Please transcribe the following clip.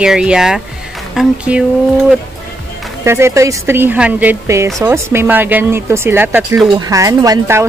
Area. Ang cute. Tapos ito is 300 pesos. May mga ganito sila, tatluhan.